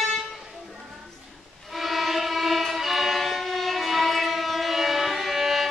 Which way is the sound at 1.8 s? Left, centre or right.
Centre.